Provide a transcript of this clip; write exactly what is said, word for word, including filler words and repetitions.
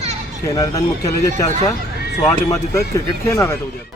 खेळणार आहेत आणि मुख्यालयाच्या चारच्या सोळा टीमा तिथं क्रिकेट खेळणार आहेत उद्या.